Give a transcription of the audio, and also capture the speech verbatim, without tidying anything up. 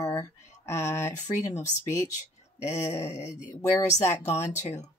Uh, freedom of speech, uh, where has that gone to?